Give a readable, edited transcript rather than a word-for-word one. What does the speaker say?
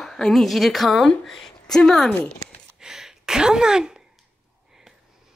I need you to come to mommy. Come on.